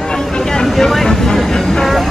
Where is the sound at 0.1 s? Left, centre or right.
Centre.